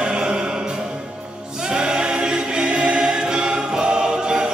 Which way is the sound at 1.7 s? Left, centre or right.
Centre.